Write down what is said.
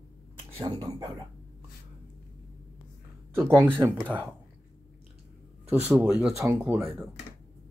相当漂亮。这光线不太好，这是我一个仓库来的。